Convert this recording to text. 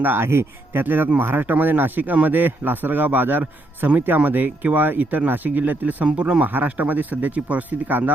आहे. त्यातल्या त्यात महाराष्ट्रामध्ये नाशिकमध्ये लासलगाव बाजार समित्यामध्ये किंवा इतर नाशिक जिल्ह्यातील संपूर्ण महाराष्ट्रामध्ये सध्याची परिस्थिती कांदा.